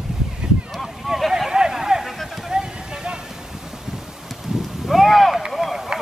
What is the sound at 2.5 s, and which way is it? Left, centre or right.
Vehicle, centre.